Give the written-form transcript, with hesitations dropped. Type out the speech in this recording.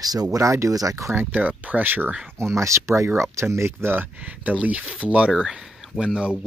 So what I do is I crank the pressure on my sprayer up to make the leaf flutter when the